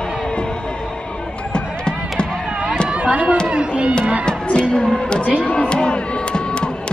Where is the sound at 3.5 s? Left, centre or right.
Right.